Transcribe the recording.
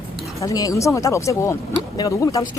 나중에 음성을 따로 없애고, 응? 내가 녹음을 따로 시키.